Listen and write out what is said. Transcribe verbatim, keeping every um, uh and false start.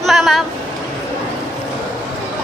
Mama.